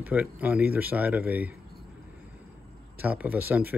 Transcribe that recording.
Put on either side of a top of a sunfish.